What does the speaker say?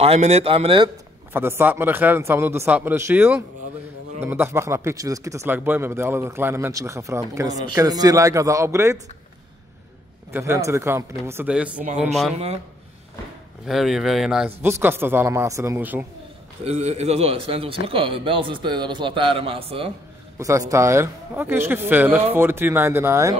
איין מינוט, איין מינוט. פאר די סאטמארע חברה, אונז האבן דא די סאטמארע שול. מען דארף מאכן א picture ווי דאס קוקט אויס ל"ג בעומר מיט די אלע קליינע מענטשלעך אין front. מ'קען עס צולייגן אזא upgrade. מ'קען פרעגן צו די קאמפאני. וואס איז דאס? אומאן. Very very nice. וואס קאסט אזא למעשה למשל? איז אזוי, עס ווענדט זיך וואס מען קויפט. בעלז איז אביסל א טייערע מעשה. וואס הייסט טייער? Okay, נישט געפערליך, 43.99.